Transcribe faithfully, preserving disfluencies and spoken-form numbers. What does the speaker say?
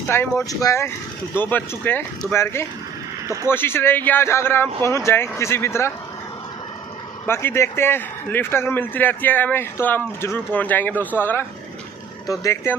Time हो चुका है, दो बज चुके हैं दोपहर के। तो कोशिश रहेगी आज आगरा हम पहुंच जाएं किसी भी तरह। बाकी देखते हैं, लिफ्ट अगर मिलती रहती है हमें तो हम ज़रूर पहुंच जाएंगे दोस्तों आगरा। तो देखते हैं।